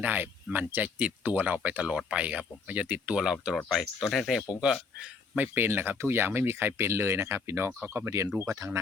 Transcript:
ได้มันจะติดตัวเราไปตลอดไปครับผมมันจะติดตัวเราตลอดไป ตอนแรกๆผมก็ ไม่เป็นแหละครับ ทุกอย่างไม่มีใครเป็นเลยนะครับพี่น้องเขาก็มาเรียนรู้กันทั้งนั้น